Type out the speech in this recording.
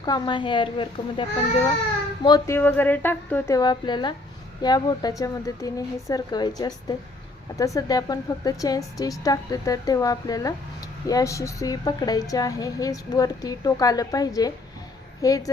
काम आहे आरीवर्कमध्ये. आपण जेव्हा मोती वगैरे टाकतो तेव्हा आपल्याला या बोटाच्या मदतीने हे सरकवायचे असते. आता सध्या आपण फक्त चेन स्टिच टाकतो, तर तेव्हा आपल्याला ही अशी सुई पकडायची आहे. हे वरती टोक आलं पाहिजे. हे.